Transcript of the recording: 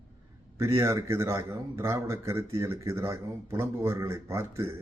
பெரியாருக்கு எதிராகவும் திராவிட கருத்தியலுக்கு எதிராகவும் புலம்புபவர்களை பார்த்து.